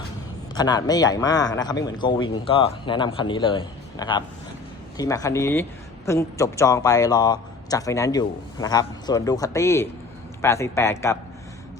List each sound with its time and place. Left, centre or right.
0.5 s a man's voice: centre